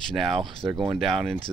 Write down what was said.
Now. They're going down into